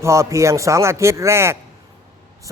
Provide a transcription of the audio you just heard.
พอเพียง2 อาทิตย์แรก